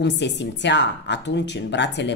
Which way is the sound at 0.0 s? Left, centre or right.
Left.